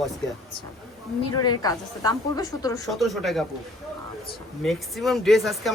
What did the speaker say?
আজকে। আচ্ছা, মিররের কাজ আছে, দাম পড়বে 1700। 1700 টাকা আপু। আচ্ছা, ম্যাক্সিমাম ড্রেস আজকে।